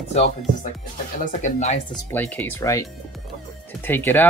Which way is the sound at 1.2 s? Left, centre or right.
Centre.